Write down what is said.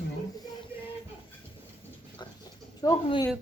Çok büyük.